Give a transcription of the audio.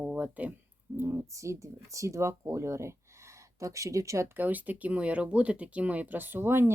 Ці два кольори. Так що, дівчатка, ось такі мої роботи, такі мої просування.